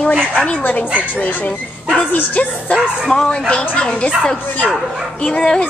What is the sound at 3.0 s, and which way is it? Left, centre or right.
A woman's voice, centre.